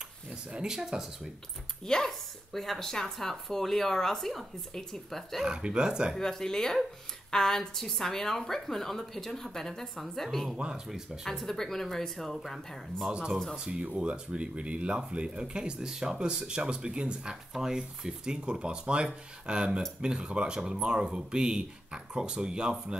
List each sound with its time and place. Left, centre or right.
0.5 s speech: right
0.7 s speech: centre
2.0 s a woman's voice: centre
5.4 s speech: centre
6.1 s speech: centre
13.1 s speech: centre
15.9 s speech: centre